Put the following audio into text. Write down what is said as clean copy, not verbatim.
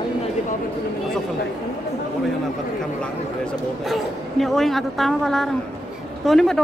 Agora iha ona Vatikanu laran, igreja boot. Nia oin atu tama ba laran. Tony mak.